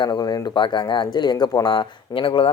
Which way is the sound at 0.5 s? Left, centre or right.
Left.